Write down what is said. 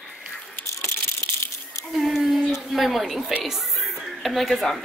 My morning face. I'm like a zombie.